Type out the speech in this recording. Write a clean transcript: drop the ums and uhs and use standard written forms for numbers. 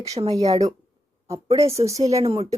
ప్రత్యక్షమయ్యాడు. అప్పుడే సుశీలను.